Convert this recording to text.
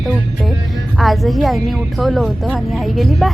उठते. आजही आईने उठवलं होतं आणि आई गेली बाहेर.